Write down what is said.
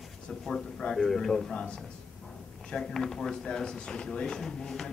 Support the fracture during the process. Check and record status of circulation, movement,